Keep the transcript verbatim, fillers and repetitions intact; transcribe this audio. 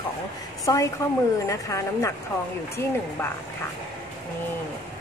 ของสร้อยข้อมือนะคะ น้ำหนักทองอยู่ที่ หนึ่ง บาทค่ะ นี่